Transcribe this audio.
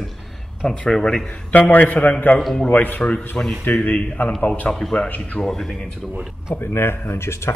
Done three already. Don't worry if I don't go all the way through, because when you do the Allen bolt up, you will actually draw everything into the wood. Pop it in there and then just tap.